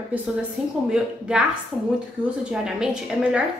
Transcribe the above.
Pessoas assim como eu, gastam muito, que usa diariamente, é melhor.